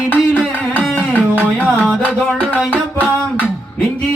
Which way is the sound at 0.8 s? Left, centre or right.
Left.